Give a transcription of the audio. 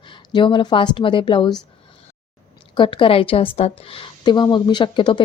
जेव्हा मला फास्टमध्ये ब्लाऊज कट करायचे असतात तेव्हा मग मी शक्यतो.